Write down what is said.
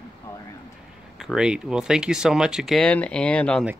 all around. Great. Well, thank you so much again. And on the